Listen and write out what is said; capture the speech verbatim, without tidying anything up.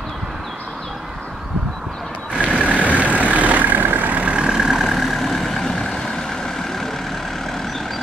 (no speech)